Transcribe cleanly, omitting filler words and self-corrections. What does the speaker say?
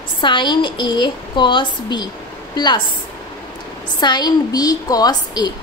Sin A cos B plus sin B cos A।